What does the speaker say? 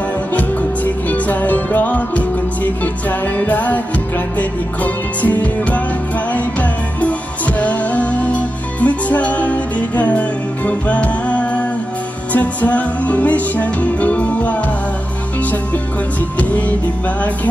คนที่เคยใจร้อนคนที่เคยใจร้ายกลายเป็นอีกคนที่รักใครเป็นเธอ เมื่อเธอได้เดินเข้ามา เธอทำให้ฉันรู้ว่า ฉันเป็นคนที่ดีได้มาแค่